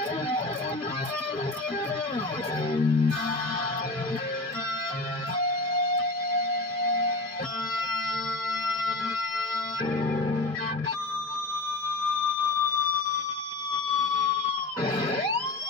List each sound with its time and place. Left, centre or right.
2.7 s music: centre
10.0 s music: left
14.9 s music: centre